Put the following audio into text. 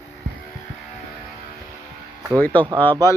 So ito, bali.